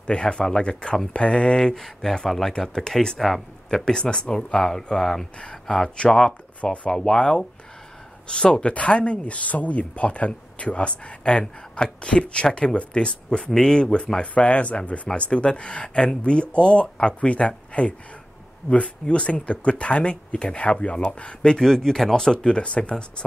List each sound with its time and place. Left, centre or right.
0.0 s speech: left
1.8 s speech: centre
3.2 s speech: centre
3.8 s speech: centre
5.4 s speech: left
6.0 s speech: centre
6.6 s speech: left
6.9 s speech: centre
14.2 s speech: left
21.5 s speech: centre